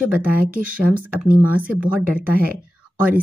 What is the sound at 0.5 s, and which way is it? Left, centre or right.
Speech, right.